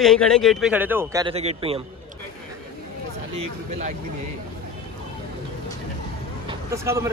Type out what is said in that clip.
यहीं खड़े, गेट पे खड़े थे, वो कह रहे थे गेट पे ही हम। साले 1 रुपये लाख भी नहीं।